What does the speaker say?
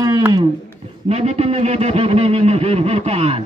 नदी गेंद फेंकने में मशहूर फुरकान।